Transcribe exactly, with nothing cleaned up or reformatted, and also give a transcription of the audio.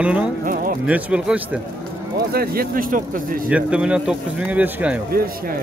Uni nechi pul qilishdi? Hozir yetmish to'qqiz deyishdi. yetti million to'qqiz yuz mingga berishgan yo'q. Berishgan.